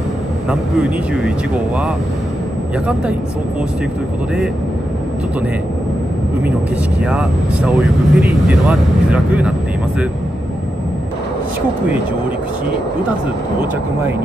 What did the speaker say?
南風21号は夜間帯走行していくということで、ちょっとね、海の景色や下を行くフェリーっていうのは見づらくなっています。四国へ上陸し、宇多津到着前に。